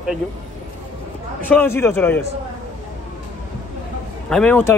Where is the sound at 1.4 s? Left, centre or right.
Centre.